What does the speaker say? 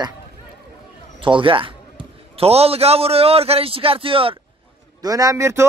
Tolga. Tolga vuruyor, kaleci çıkartıyor. Dönen bir top.